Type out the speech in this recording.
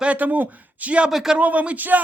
Поэтому чья бы корова мычала,